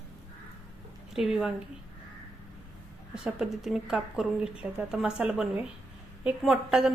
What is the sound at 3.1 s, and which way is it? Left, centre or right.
Speech, centre.